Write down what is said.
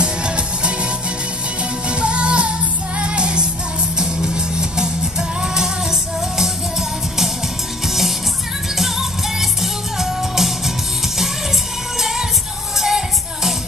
Let it snow, let it snow, let it snow.